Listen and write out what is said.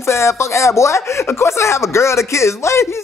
Fuck ass boy. Of course I have a girl to kiss. What?